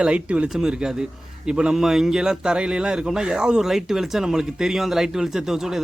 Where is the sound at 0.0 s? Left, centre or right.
Right.